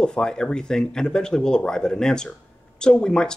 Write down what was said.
Simplify everything and eventually we'll arrive at an answer. So we might